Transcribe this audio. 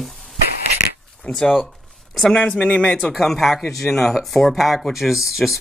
And so sometimes Minimates will come packaged in a 4-pack, which is just